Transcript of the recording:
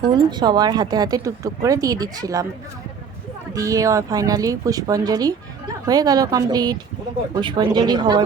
ফুল সবার হাতে হাতে টুকটুক করে দিয়ে দিচ্ছিলাম। দিয়ে ফাইনালি পুষ্পাঞ্জলি হয়ে গেল কমপ্লিট। পুষ্পাঞ্জলি হওয়ার।